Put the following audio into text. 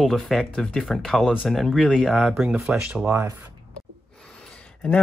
Effect of different colors and really bring the flesh to life. And now